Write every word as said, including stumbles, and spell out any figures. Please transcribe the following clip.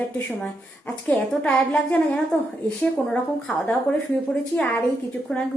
চারটের সময়। আজকে এত টায়ার্ড লাগছে না জানো তো, এসে কোনো রকম খাওয়া দাওয়া করে শুয়ে পড়েছি। আর এই কিছুক্ষণ আগে।